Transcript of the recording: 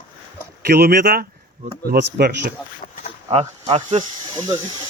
Кілометра? 21. 80? 170.